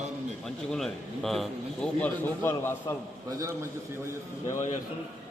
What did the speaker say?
మంచిగా ఉన్నది. Super super అసలు. ప్రజలకు మంచి సేవ చేస్తుంది. సేవ చేస్తుంది.